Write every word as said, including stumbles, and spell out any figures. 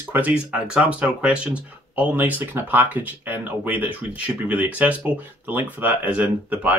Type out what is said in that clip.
Quizzes and exam style questions, all nicely kind of packaged in a way that really should be really accessible. The link for that is in the bio.